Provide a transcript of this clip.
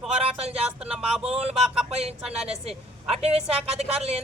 పోరాటం చేస్తున్నాం, మా భూములు మాకు అప్పగించండి అనేసి అటవీ శాఖ అధికారులు.